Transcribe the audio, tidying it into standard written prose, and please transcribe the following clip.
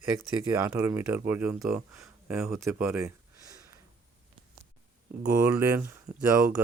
1 থেকে 18 মিটার পর্যন্ত হতে পারে। গোল্ডেন ঝাউ।